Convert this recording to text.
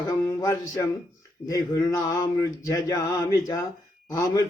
వర్షం దిగుణామృజ్యజామి చ. అమృత.